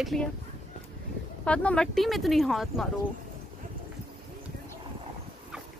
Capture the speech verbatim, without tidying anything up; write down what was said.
देख लिया। फातिमा, मट्टी में तो नहीं हाथ मारो।